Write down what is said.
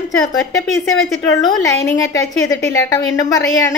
ചേർത്ത് ഒറ്റ പീസേ വെച്ചിട്ടുള്ളൂ, ലൈനിങ് അറ്റാച്ച് ചെയ്തിട്ടില്ല കേട്ടോ. വീണ്ടും പറയുകയാണ്.